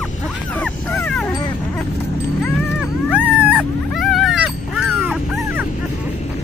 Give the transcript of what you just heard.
(no speech)